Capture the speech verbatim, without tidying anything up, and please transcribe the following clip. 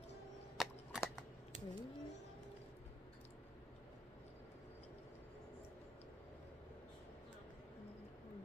Really?